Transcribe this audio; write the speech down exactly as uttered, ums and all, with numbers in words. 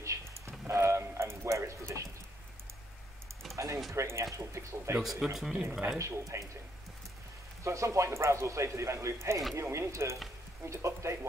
Um, and where it's positioned. And then creating the actual pixel data. you know, Looks good to me, right? Actual painting. So at some point, the browser will say to the event loop, hey, you know, we need to, we need to update what